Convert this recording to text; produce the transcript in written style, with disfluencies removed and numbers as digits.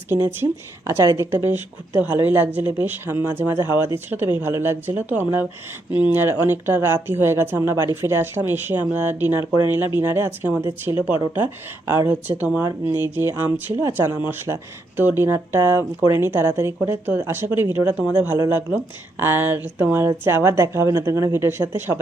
কিনেছি। আর চারিদিকটা বেশ ঘুরতে ভালোই লাগছিলো, বেশ মাঝে মাঝে হাওয়া দিচ্ছিলো, তো বেশ ভালো লাগছিলো। তো আমরা আর অনেকটা রাতই হয়ে গেছে, আমরা বাড়ি ফিরে আসলাম। এসে আমরা ডিনার করে নিলাম। ডিনারে আজকে আমাদের ছিল পরোটা আর হচ্ছে তোমার এই যে আম ছিল আর চানা মশলা। তো ডিনারটা করে নিই তাড়াতাড়ি করে। তো আশা করি ভিডিওটা তোমাদের ভালো লাগলো। আর তোমার হচ্ছে আবার দেখা হবে নতুন কোনো ভিডিওর সাথে। সবাই।